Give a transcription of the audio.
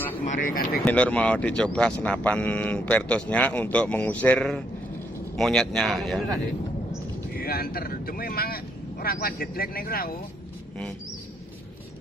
Ini, Lur, mau dicoba senapan Pertusnya untuk mengusir monyetnya ya. Iya, anter memang ora kuat jeglek niku lho.